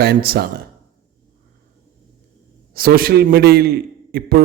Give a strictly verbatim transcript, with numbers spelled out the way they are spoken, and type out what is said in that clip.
ഫാൻസാണ്. Social മീഡിയയിൽ ഇപ്പോഴും.